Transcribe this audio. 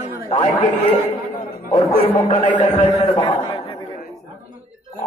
Time के लिए और कोई मौका नहीं लग रहा है।